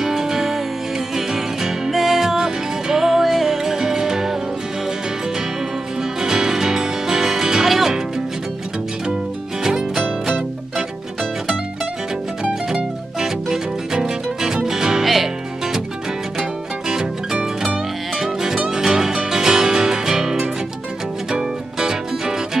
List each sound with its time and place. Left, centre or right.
0.0 s music: centre
6.2 s music: centre
9.6 s music: centre
13.2 s music: centre
16.3 s zither: centre
18.1 s music: centre